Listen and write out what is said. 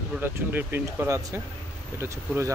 পুরোটা চুনরির প্রিন্ট করা আছে। এটা হচ্ছে পুরো।